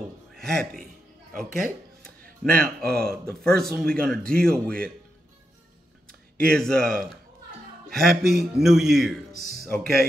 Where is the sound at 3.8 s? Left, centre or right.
Centre.